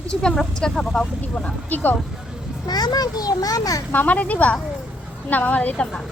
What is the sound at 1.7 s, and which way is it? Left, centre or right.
Speech, left.